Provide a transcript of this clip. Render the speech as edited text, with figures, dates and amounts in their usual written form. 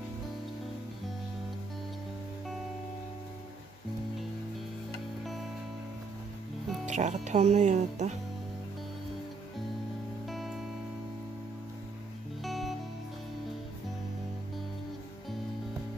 Phra kethom lo ya ta.